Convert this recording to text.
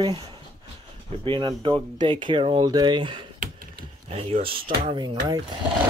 You've been at dog daycare all day and you're starving, right?